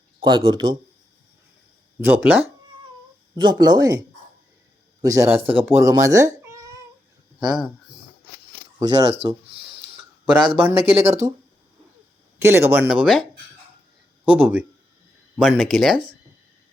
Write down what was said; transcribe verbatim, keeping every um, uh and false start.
काय करतो? झोपला? झोपला वय. हुशार असतं का पोरगं माझं? हां, हुशार असतो. बरं, आज भांडणं केले का तू? केले का भांडणं बाब्या? हो बाबे, भांडणं केले आज?